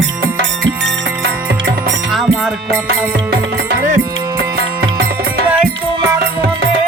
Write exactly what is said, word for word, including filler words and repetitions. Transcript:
আমার কথা বলি আরে। নাই তোমার মনে।